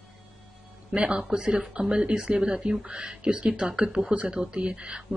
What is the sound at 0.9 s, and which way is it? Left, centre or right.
Speech, right.